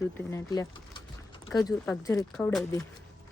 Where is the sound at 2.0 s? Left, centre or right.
Centre.